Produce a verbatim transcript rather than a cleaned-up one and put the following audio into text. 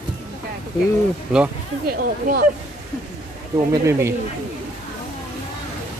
เออเหรอ เกะออกพ่อ โยเม็ดไม่มี